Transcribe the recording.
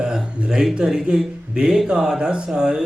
ರೈತರಿಗೆ ಬೇಕಾದ.